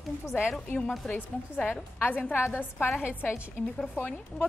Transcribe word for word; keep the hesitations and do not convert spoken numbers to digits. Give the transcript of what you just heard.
ponto zero e uma três ponto zero, as entradas para headset e microfone, um botão